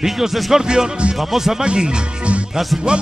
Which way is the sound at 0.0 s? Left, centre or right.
Centre.